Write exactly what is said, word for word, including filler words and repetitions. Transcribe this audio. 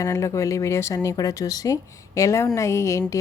ఛానల్లోకి వెళ్ళి వీడియోస్ అన్నీ కూడా చూసి ఎలా ఉన్నాయి, ఏంటి.